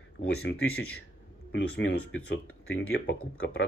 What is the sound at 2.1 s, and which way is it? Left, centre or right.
Speech, left.